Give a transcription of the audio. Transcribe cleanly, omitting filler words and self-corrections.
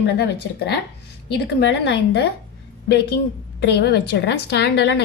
தான் வச்சுருக்கிறேன். இதுக்கு மேலே நான் இந்த பேக்கிங் ட்ரேவை வச்சிடுறேன். ஸ்டாண்டெல்லாம் நான்.